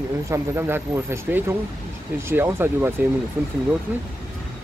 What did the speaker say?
In Amsterdam, der hat wohl Verspätung. Ich stehe auch seit über 10 Minuten, 15 Minuten.